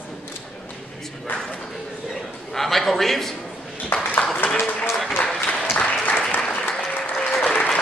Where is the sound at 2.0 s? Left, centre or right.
Centre.